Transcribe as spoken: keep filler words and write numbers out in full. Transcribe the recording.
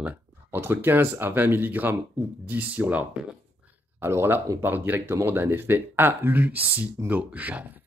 Entre quinze à vingt milligrammes ou dix si on l'a. Alors là, on parle directement d'un effet hallucinogène.